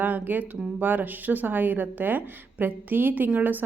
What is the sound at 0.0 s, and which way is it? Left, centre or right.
Speech, right.